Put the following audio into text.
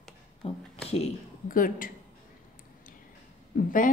Okay, good.